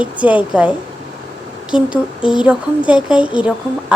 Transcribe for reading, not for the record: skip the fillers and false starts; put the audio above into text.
জায়গায়, কিন্তু এই রকম জায়গায় এরকম।